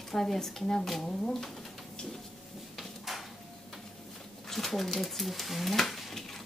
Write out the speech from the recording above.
Повязки на голову, чехол для телефона.